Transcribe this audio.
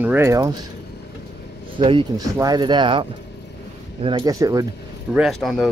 Rails, so you can slide it out, and then I guess it would rest on